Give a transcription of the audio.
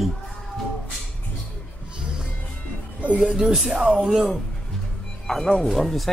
All you gotta do is say, I don't know. I know. I'm just saying.